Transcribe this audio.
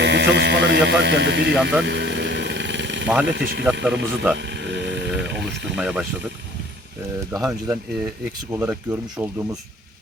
Bu çalışmaları yaparken de bir yandan mahalle teşkilatlarımızı da oluşturmaya başladık. Daha önceden eksik olarak görmüş olduğumuz